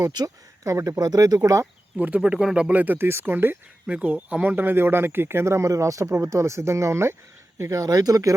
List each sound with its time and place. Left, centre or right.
0.0 s speech: right
0.6 s speech: right
2.0 s speech: centre
3.8 s speech: centre; by 8.4 s right